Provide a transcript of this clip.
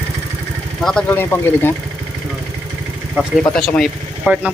Nakatanggal na yung panggilid niya. Tapos lipat tayo sa may part ng